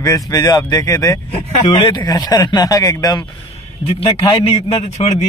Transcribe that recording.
Base पे जो आप देखे थे चूड़े थे खतरनाक एकदम, जितना खाई नहीं उतना तो छोड़ दिए।